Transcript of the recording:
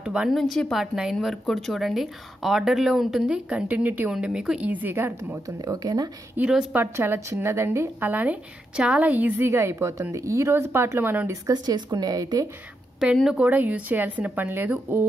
1 నుంచి పార్ట్ 9 వరకు కూడా చూడండి. ఆర్డర్లో ఉంటుంది, కంటిన్యూటీ ఉండి మీకు ఈజీగా అర్థమవుతుంది. ఓకేనా? ఈరోజు పార్ట్ చాలా చిన్నదండి, అలానే చాలా ఈజీగా అయిపోతుంది. ఈరోజు పార్ట్లో మనం డిస్కస్ చేసుకునే అయితే పెన్ను కూడా యూజ్ చేయాల్సిన పని లేదు.